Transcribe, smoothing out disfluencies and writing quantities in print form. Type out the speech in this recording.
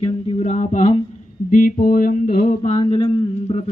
तीव्रापहं दीपोऽयं दहोपाञ्जलिं।